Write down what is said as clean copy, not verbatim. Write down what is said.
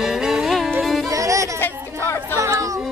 Intense guitar solo.